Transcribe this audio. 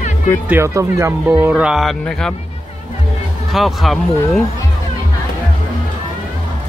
ก๋วยเตี๋ยวต้มยำโบราณนะครับ ข้าวขาหมู